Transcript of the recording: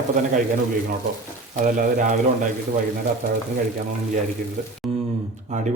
അപ്പോൾ തന്നെ കഴിക്കാൻ ഉപയോഗിക്കണം കേട്ടോ. അതല്ലാതെ രാവിലെ ഉണ്ടാക്കിയിട്ട് വൈകുന്നേരം അത്താഴത്തിന് കഴിക്കാമെന്നൊന്നും വിചാരിക്കരുത്. അടിപൊളി.